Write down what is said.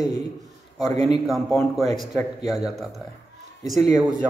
ही organic compound को extract किया जाता था। इसीलिए उस।